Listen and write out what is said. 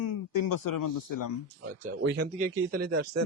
3 বছরের মধ্যে ছিলাম। আচ্ছা, ওইখান থেকে কি ইতালিতে আসছেন?